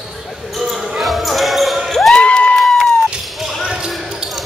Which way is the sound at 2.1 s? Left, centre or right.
Centre.